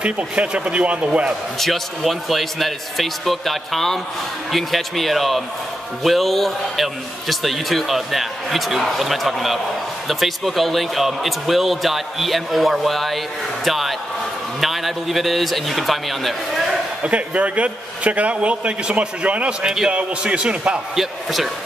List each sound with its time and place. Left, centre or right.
0.0 s a man's voice: right
1.6 s a man's voice: centre
17.0 s a man's voice: right
19.6 s a man's voice: centre
19.9 s a man's voice: right
20.9 s a man's voice: centre